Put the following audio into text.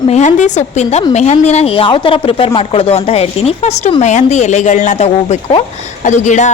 ಮೆಹಂದಿ ಸೊಪ್ಪಿಂದ ಮೆಹಂದಿನ ಯಾವ ಥರ ಪ್ರಿಪೇರ್ ಮಾಡ್ಕೊಳ್ಳೋದು ಅಂತ ಹೇಳ್ತೀನಿ. ಫಸ್ಟು ಮೆಹಂದಿ ಎಲೆಗಳನ್ನ ತಗೋಬೇಕು. ಅದು ಗಿಡ.